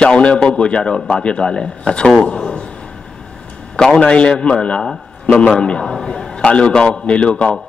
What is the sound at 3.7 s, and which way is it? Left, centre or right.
A man's voice, centre.